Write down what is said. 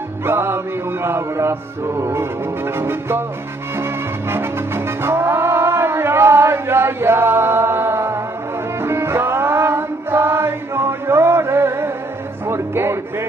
Dame un abrazo. Todo. Ay, ay, ay, ay. Canta y no llores. ¿Por qué? Porque